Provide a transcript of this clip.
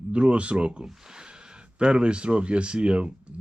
Другого сроку. Перший срок я сіяв.